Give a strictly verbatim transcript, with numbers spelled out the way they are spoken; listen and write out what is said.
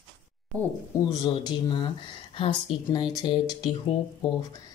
Hope Uzodinma has ignited the hope of.